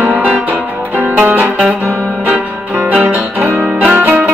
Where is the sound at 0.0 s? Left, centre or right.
Right.